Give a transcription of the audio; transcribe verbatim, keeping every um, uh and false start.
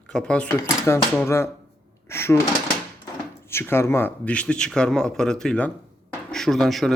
Kapağı söktükten sonra şu çıkarma, dişli çıkarma aparatıyla şuradan şöyle.